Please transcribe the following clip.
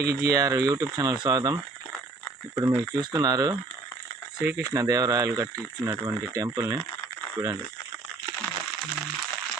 GR YouTube channel స్వాగతం. ఇప్పుడు మీరు చూస్తున్నారు శ్రీకృష్ణ దేవరాయలు కట్టించినటువంటి టెంపుల్ని చూడండి.